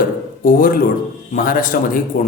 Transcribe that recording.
Overload महाराष्ट्रामध्ये कोण?